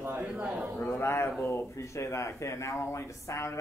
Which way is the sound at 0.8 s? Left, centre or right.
Left.